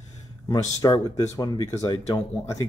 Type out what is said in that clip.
I'm going to start with this one because I don't want, I think